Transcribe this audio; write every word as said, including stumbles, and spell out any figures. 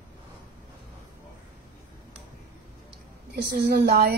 This is the lion.